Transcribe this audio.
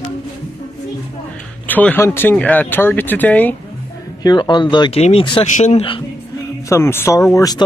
Toy hunting at Target today. Here on the gaming section, some Star Wars stuff.